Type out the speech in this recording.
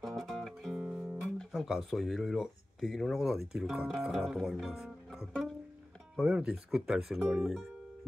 なんかそういういろいろんなことができる楽器かなと思います。メロディー作ったりするのに。